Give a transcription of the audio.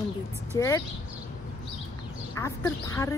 Идчихэд after party.